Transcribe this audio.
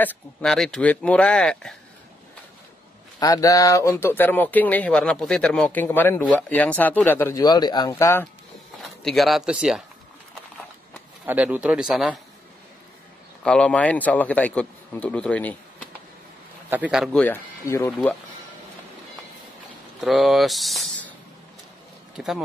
Nari duit murah. Ada untuk Thermo King nih, warna putih Thermo King kemarin dua. Yang satu udah terjual di angka 300 ya. Ada Dutro di sana. Kalau main insya Allah kita ikut untuk Dutro ini. Tapi kargo ya, Euro 2. Terus kita mau